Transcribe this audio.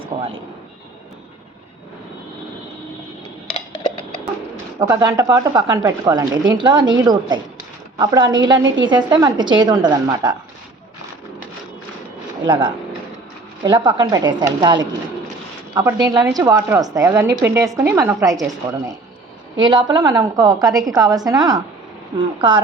చేసుకోవాలి. ఒక గంట పాటు పక్కన పెట్టుకోవాలండి. దీంట్లో నీళ్ళు ఊరుతాయి. అప్పుడు ఆ నీళ్ళన్నీ తీసేస్తే మనకి చేదు ఉండదు అనమాట. ఇలాగా ఇలా పక్కన పెట్టేసేయాలి గాలికి. అప్పుడు దీంట్లో నుంచి వాటర్ వస్తాయి. అవన్నీ పిండేసుకుని మనం ఫ్రై చేసుకోవడమే. ఈ లోపల మనం కర్రీకి కావాల్సిన కారం.